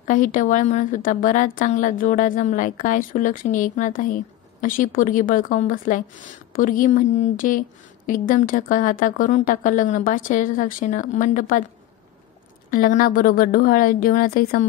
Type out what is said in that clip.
काही टवाळ म्हणत होता, बराच चांगला जोडा जमलाय. काय सुलक्षणी एकनाथ आहे. अशी पोरगी बळकावून बसलाय. पोरगी म्हणजे एकदम झकास. आता करून टाका लग्न बादशहाच्या साक्षीनं. मंडपात लग्नाबरोबर डोहाळं जेवणाचाही.